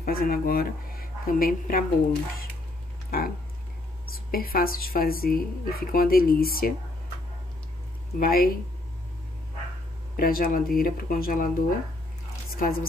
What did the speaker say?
Fazendo agora também pra bolos, tá? Super fácil de fazer e fica uma delícia. Vai pra geladeira, pro congelador, se caso